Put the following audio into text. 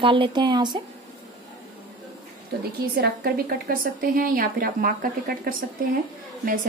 निकाल लेते हैं यहाँ से। तो देखिए इसे रख कर भी कट कर सकते हैं या फिर आप मार्क करके कट कर सकते हैं। मैं इसे